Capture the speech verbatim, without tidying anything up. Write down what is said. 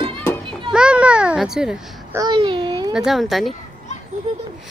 मामा। हजुर। ल जाउँ त नि।